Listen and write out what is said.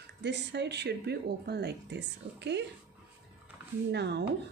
This side should be open like this. Okay, now.